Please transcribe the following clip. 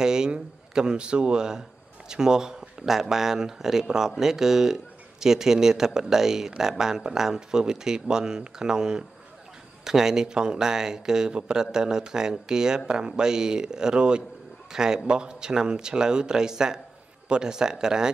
ងកឹមសួរ ឈ្មោះដែលបានរៀបរាប់នេះ គឺជាធានាធិបតីដែលបានផ្ដើមធ្វើពិធីបុណ្យក្នុងថ្ងៃនេះផងដែរ គឺប្រព្រឹត្តទៅនៅថ្ងៃអង្គារ 8 រោច ខែបុស្ស ឆ្នាំឆ្លូវត្រីស័ក ពុទ្ធសករាជ។